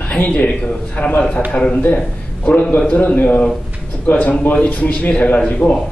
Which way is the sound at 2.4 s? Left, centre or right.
Left.